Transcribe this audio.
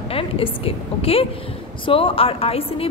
And skin. Okay, so our eye.